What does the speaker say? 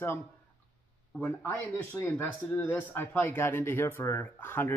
When I initially invested into this, I probably got into here for 100.